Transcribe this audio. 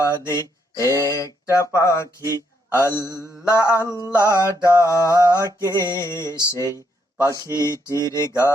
একটা পাখি আল্লাহ আল্লাহ ডাকে, সেই পাখিটির।